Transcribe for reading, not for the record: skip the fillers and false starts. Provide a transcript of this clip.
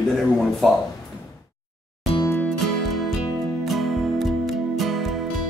Then everyone will follow.